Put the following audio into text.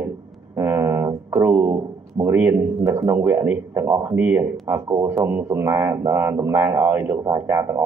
គ្រូបង្រៀននៅក្នុងវគ្គនេះទាំងអស់គ្នាគោសូមសំណាងតំណាងឲ្យលោកសាស្ត្រាចារ្យទាំងអស់។